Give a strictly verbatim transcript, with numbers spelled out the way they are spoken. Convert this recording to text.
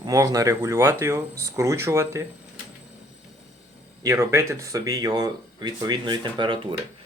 Можна регулювати його, скручувати і робити собі його відповідної температури.